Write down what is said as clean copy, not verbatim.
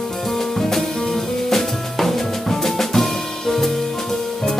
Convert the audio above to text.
(no speech)